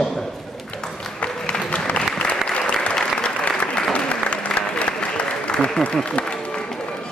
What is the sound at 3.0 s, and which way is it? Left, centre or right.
Applause, centre.